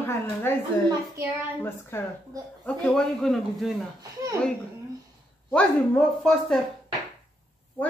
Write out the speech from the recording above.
Highland, that is mascara. Mascara. Okay, what are you gonna be doing now? What's the first step? What